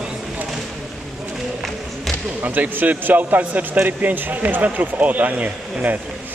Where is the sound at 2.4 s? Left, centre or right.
Right.